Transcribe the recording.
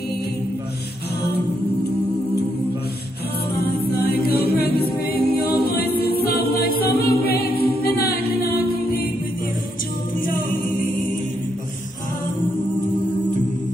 Like a breath of spring, your voice is soft like summer rain, and I cannot compete with you, Jolene.